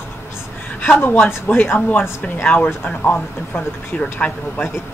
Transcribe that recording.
course. I'm the one spending hours in front of the computer typing away.